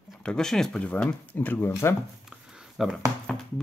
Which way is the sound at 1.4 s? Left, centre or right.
Left.